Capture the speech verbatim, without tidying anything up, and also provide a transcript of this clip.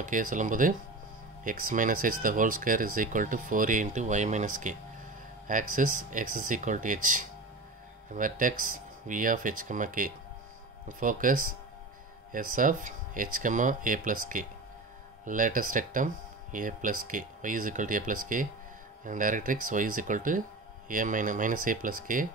K சொல்லும்போது x minus h the whole square is equal to four a into y minus k. Axis x is equal to h, vertex v of h comma k, focus s of h comma a plus k, latus rectum a plus k, y is equal to a plus k, and directrix y is equal to a minus minus a plus k.